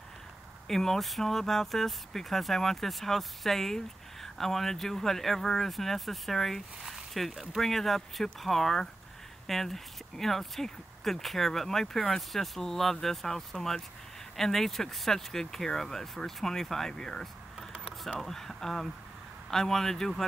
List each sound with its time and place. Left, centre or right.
0.7 s speech: centre